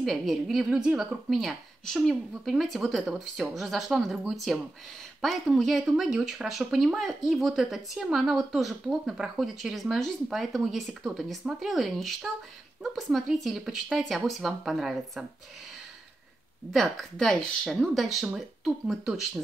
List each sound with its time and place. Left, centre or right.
0.0 s speech: centre
0.7 s speech: centre
16.7 s speech: centre